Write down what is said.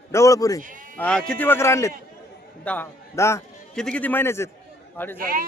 ढवळपुरी. किती बकरं आणलेत? 10. 10. किती किती महिन्याचे आहेत? अडीच.